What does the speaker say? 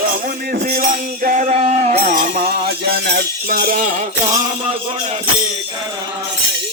ముని శివంకర. రామాజనస్మర. కామగుణశేఖర.